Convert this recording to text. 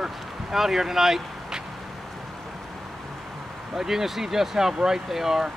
Out here tonight, but you can see just how bright they are.